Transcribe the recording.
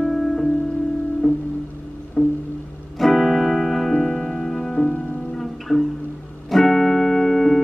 (no speech)